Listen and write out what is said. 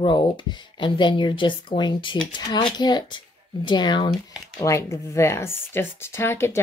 Rope, and then you're just going to tack it down like this. Just tack it down.